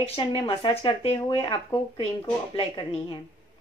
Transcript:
Direction में massage करते हुए आपको क्रीम को अप्लाई करनी है।